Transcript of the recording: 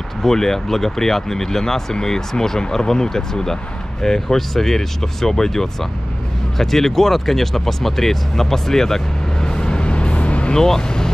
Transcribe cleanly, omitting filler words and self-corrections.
Более благоприятными для нас, и мы сможем рвануть отсюда. Хочется верить, что все обойдется. Хотели город, конечно, посмотреть напоследок, но